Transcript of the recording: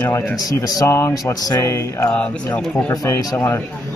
I can see the songs. Let's say, Poker Face. I want to